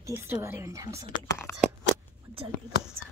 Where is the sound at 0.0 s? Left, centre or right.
Centre.